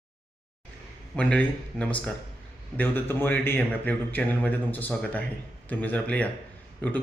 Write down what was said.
मंडळी नमस्कार. देवदत्त मोरे DM आपल्या यूट्यूब चॅनलमध्ये तुमचं स्वागत आहे. तुम्ही जर आपल्या या यूट्यूब